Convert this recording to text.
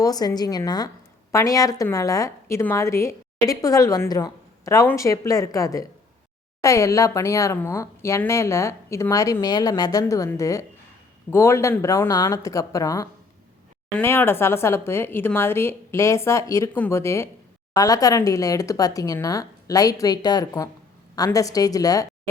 செஞ்சிங்கன்னா பணியாரத்து மேலே இது மாதிரி வெடிப்புகள் வந்துடும், ரவுண்ட் ஷேப்பில் இருக்காது. எல்லா பணியாரமும் எண்ணெயில் இது மாதிரி மேலே மிதந்து வந்து கோல்டன் ப்ரௌன் ஆனதுக்கப்புறம் எண்ணெயோட சலசலப்பு இது மாதிரி லேசாக இருக்கும்போதே பலகரண்டியில் எடுத்து பார்த்திங்கன்னா லைட் வெயிட்டாக இருக்கும். அந்த ஸ்டேஜில்.